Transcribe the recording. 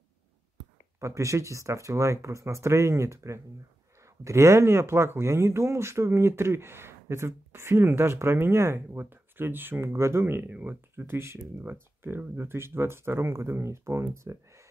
Подпишитесь, ставьте лайк, просто настроение это прям. Вот реально я плакал, я не думал, что мне три. Это фильм даже про меня. Вот в следующем году мне, вот в 2021, 2022 году мне исполнится.